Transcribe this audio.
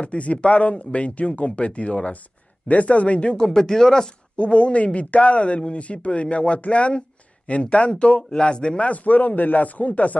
Participaron 21 competidoras. De estas 21 competidoras, hubo una invitada del municipio de Miahuatlán, en tanto las demás fueron de las juntas.